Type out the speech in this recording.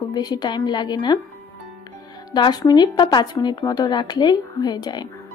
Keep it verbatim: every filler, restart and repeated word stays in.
খুব বেশি টাইম লাগে না, দশ মিনিট বা পাঁচ মিনিট মতো রাখলেই হয়ে যায়।